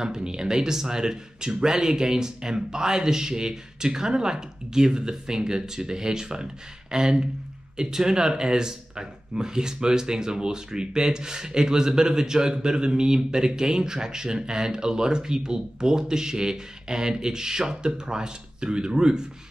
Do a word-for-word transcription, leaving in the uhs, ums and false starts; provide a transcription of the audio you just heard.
Company, and they decided to rally against and buy the share to kind of like give the finger to the hedge fund. And it turned out, as I guess most things on WallStreetBets, it was a bit of a joke, a bit of a meme, but it gained traction and a lot of people bought the share and it shot the price through the roof.